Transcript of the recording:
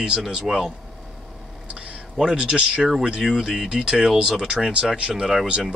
Season as well. Wanted to just share with you the details of a transaction that I was involved.